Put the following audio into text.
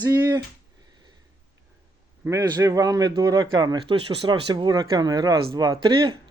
Ми живами дураками. Хтось усрався бураками. Раз, два, три.